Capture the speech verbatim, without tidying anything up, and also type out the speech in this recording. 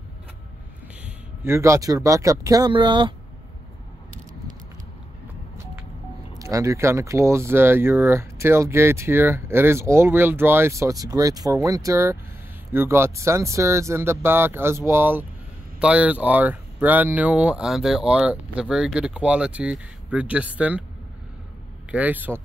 You got your backup camera, and you can close uh, your tailgate here. It is all-wheel drive, so it's great for winter. You got sensors in the back as well. Tires are brand new and they are the very good quality Bridgestone. Okay, so